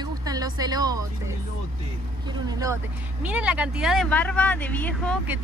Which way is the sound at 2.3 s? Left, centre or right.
Centre.